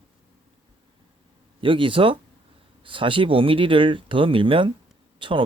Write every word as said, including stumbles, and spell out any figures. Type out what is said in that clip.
여기서 사십오 밀리미터를 더 밀면.